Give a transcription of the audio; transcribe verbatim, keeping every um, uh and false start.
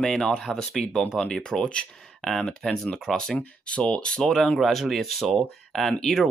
May not have a speed bump on the approach. Um, it depends on the crossing. So slow down gradually if so. Um, either